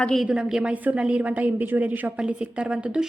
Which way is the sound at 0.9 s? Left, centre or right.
Right.